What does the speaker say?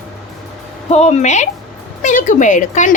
Home made milk made.